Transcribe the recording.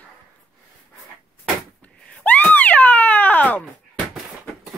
William!